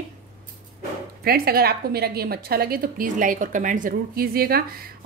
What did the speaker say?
Friends, अगर आपको मेरा गेम अच्छा लगे तो प्लीज़ लाइक और कमेंट ज़रूर कीजिएगा।